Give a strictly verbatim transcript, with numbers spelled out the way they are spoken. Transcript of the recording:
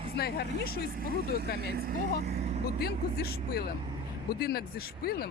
З найгарнішою спорудою Кам'янського будинку зі шпилем. Будинок зі шпилем.